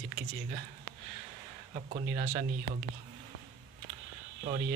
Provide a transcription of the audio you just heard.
कीजिएगा, आपको निराशा नहीं होगी। और ये।